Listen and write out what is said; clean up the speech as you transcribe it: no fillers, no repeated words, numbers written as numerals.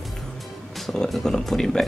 So I'm gonna put it back.